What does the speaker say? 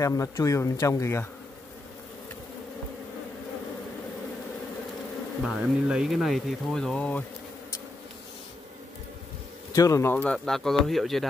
Xem nó chui vào bên trong kìa. Bảo em đi lấy cái này thì thôi rồi. Trước là nó đã có dấu hiệu chia.